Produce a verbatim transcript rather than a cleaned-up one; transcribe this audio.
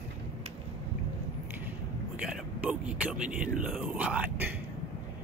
We got a bogey coming in low, hot.